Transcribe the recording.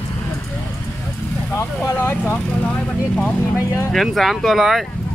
2 ตัว 100 2 ตัว 100วันนี้ของมีไม่เยอะ เห็น3 ตัว 100